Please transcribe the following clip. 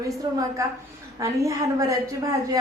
विसरू नका. आणि ही हरभऱ्याची भाजी.